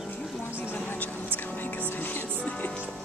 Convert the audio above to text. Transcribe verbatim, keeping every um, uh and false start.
Will you warn me when my child's coming? Because I can't sleep.